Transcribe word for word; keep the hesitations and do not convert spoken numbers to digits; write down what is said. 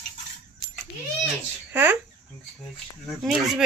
হ্যাঁ, মিক্স।